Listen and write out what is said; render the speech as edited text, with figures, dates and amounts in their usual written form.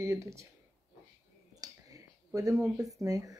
Їдуть. Будемо без них.